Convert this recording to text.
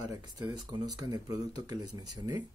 Para que ustedes conozcan el producto que les mencioné.